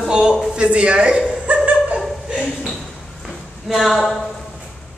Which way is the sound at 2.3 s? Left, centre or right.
Centre.